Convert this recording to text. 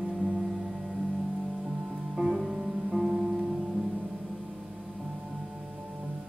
(no speech)